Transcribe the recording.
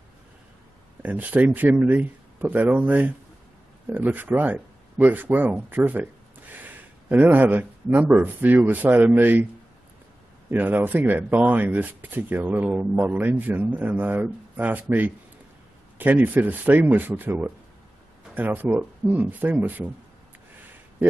And steam chimney, put that on there. It looks great, works well, terrific. And then I had a number of viewers say to me, you know, they were thinking about buying this particular little model engine, and they asked me, can you fit a steam whistle to it? And I thought, steam whistle. Yeah,